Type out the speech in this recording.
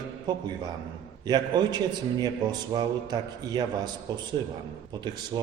Pokój wam. Jak Ojciec mnie posłał, tak i ja was posyłam. Po tych słowach